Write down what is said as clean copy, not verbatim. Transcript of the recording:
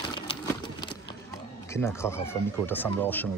Kinderkracher von Nico, das haben wir auch schon.